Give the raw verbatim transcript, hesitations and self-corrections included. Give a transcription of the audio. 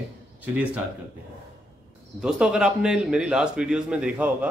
चलिए स्टार्ट करते हैं। दोस्तों, अगर आपने मेरी लास्ट वीडियोस में देखा होगा।